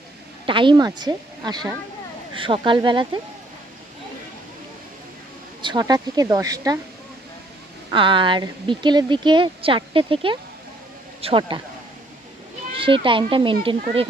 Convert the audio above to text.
Time আছে আসা, সকালবেলাতে 6টা থেকে 10টা, আর বিকেলের দিকে 4টে থেকে 6টা। সেই টাইমটা মেনটেন করে।